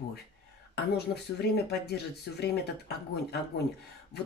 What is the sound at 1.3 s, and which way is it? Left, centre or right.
Speech, left.